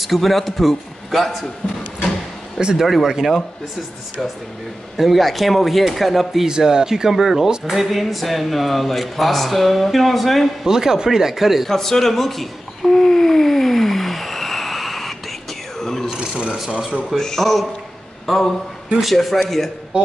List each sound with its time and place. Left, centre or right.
0.0 s speech: centre
2.6 s speech: centre
4.9 s speech: centre
6.5 s speech: centre
10.6 s speech: centre
11.7 s a sound: centre
16.2 s a sound: centre
17.1 s a man's voice: centre